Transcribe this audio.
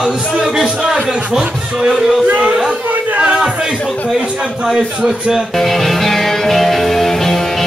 The Steel Goose Live next month, so I hope you'll see there. On our Facebook page, Empire Twitter.